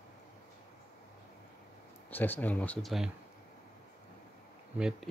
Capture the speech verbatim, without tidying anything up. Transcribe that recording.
Size L maksud saya. Made.